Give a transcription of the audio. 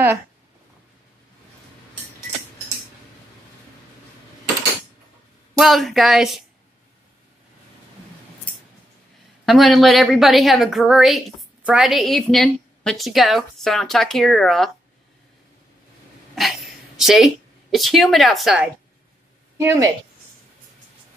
Well, guys, I'm going to let everybody have a great Friday evening. Let you go so I don't talk your ear off. See? It's humid outside. Humid.